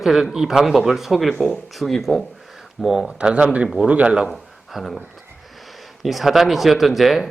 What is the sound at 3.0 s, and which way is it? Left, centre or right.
Speech, right.